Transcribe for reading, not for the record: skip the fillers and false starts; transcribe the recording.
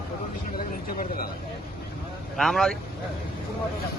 Ramaraju.